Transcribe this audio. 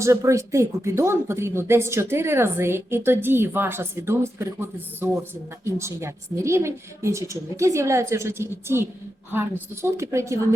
Отже, пройти Купідон потрібно десь 4 рази, і тоді ваша свідомість переходить зовсім на інший якісний рівень, інші чоловіки з'являються в житті, і ті гарні стосунки, про які ви